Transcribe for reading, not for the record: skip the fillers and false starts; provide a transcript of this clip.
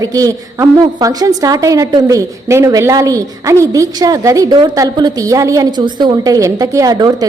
అమ్మో function start అయినట్టుంది, నేను వెళ్ళాలి అని దీక్ష గది డోర్ తలుపులు తీయాలి అని చూస్తూ ఉంటే ఎంతకీ ఆ డోర్